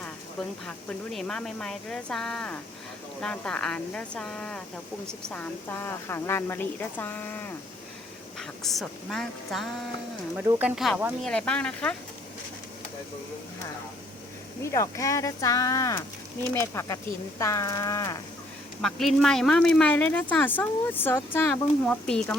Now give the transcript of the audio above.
เบิงผักเพิ่นดูนี่มาใหม่ๆเด้อจ้า ร้านตาอันเด้อจ้า แถวกลุ่ม 13 จ้าข้างร้านมะลิเด้อจ้า ผักสดมากจ้า มาดูกันค่ะว่ามีอะไรบ้างนะคะ ค่ะ มีดอกแค่เด้อจ้า มีเม็ดผักกระถินตา หมักลินใหม่มาใหม่ๆเลยนะจ้าสดสดจ้าเบิ้งหัวปีก็